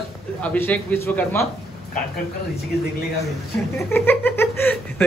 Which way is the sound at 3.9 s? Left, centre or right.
Centre.